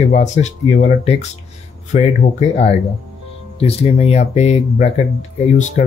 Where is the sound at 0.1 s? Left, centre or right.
Left.